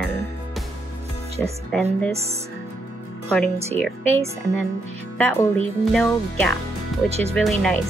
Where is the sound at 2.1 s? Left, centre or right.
Right.